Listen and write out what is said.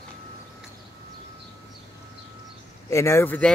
And over there.